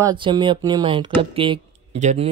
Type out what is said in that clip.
आज से मैं अपने माइनक्राफ्ट की एक जर्नी।